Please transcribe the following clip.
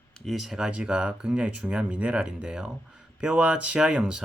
이 세 가지가 굉장히 중요한 미네랄인데요. 뼈와 치아 형성.